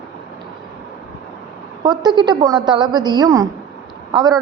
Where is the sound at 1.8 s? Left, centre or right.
Centre.